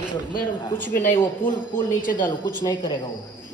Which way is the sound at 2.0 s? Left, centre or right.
Left.